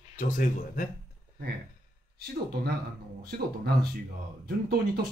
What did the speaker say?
女性像やね。ねえ、シドとナンシーが順当に年